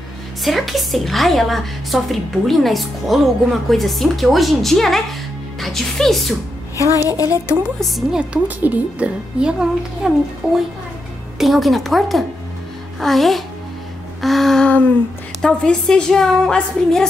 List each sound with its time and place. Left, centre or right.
0.4 s a woman's voice: centre
6.8 s a woman's voice: left
7.8 s a woman's voice: centre
8.2 s a woman's voice: centre